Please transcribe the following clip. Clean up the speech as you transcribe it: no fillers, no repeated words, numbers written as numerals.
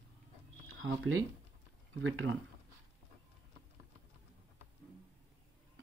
హాప్లీ విట్రోన్.